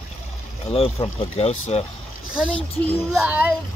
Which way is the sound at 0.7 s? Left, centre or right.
Centre.